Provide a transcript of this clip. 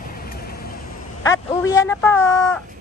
At uwi na po!